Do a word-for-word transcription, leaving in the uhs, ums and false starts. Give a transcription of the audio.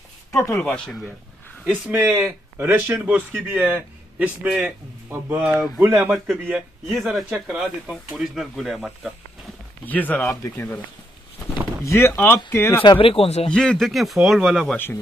Total wash and where. इसमें Russian Boski भी है, इसमें गुल अहमद का भी है। ये जरा चेक करा देता हूँ ओरिजिनल गुल अहमद का। ये जरा आप देखें जरा, ये आपके ना फैब्रिक कौन सा है? ये देखें फॉल वाला वॉश।